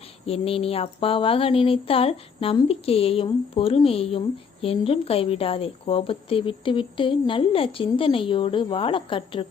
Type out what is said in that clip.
என்னை நீ அப்பாவாக நினைத்தால் நம்பிக்கையையும் பொறுமையையும் என்றும் கைவிடாதே. கோபத்தை விட்டுவிட்டு நல்ல சிந்தனையோடு வாழ கற்று.